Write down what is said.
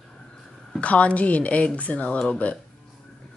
Congee and eggs in a little bit.